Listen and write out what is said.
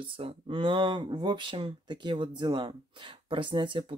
Но, в общем, такие вот дела. Про снятие.